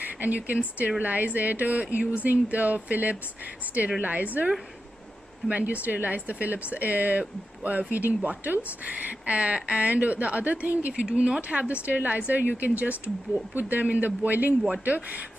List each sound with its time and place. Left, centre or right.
0.0 s speech: right
10.9 s speech: centre
11.4 s speech: right